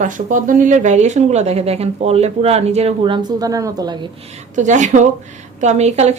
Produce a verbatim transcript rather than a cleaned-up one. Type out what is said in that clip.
পাঁচশো। পদ্মনীলের ভ্যারিয়েশনগুলো দেখে দেখেন, পরলে পুরো নিজের হুররাম সুলতানের মতো লাগে। তো যাই হোক, তো আমি এই কালেকশন।